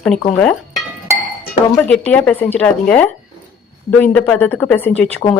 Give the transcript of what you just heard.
பண்ணிக்கோங்க. ரொம்ப கெட்டியாக பிசைஞ்சிடாதீங்க. இதோ இந்த பதத்துக்கு பிசைஞ்சு வச்சுக்கோங்க.